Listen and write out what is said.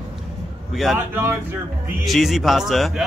We got Hot dogs are being cheesy pasta.